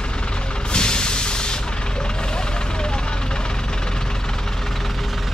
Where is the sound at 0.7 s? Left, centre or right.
Left.